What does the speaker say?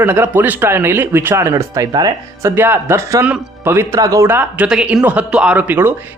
ನಗರ police ಠಾಣೆಯಲ್ಲಿ ವಿಚಾರಣೆ ನಡೆಸ್ತಾ ಇದ್ದಾರೆ. ಸದ್ಯ ದರ್ಶನ್, ಪವಿತ್ರ ಗೌಡ ಜೊತೆಗೆ ಇನ್ನೂ 10 ಆರೋಪಿಗಳು.